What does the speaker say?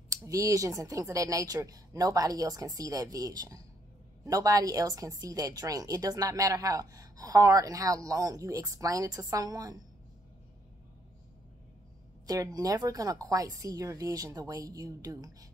Visions and things of that nature, nobody else can see that vision. Nobody else can see that dream. It does not matter how hard and how long you explain it to someone. They're never going to quite see your vision the way you do.